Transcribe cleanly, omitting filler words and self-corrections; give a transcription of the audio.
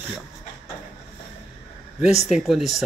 Aqui, ó. Vê se tem condição.